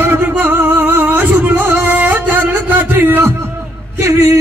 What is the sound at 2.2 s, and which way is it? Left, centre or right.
Music, right.